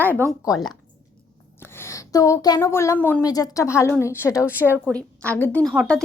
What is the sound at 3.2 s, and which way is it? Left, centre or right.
A woman's voice, left.